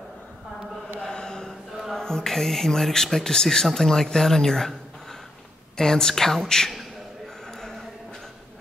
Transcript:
Okay, you might expect to see something like that on your aunt's couch.